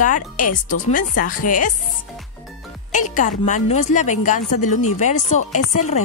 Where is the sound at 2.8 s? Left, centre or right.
Left.